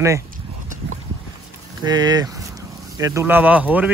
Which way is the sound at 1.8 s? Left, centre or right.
Centre.